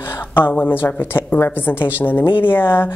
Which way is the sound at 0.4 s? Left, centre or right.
Left.